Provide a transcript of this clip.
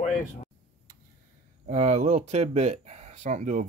A little tidbit, something to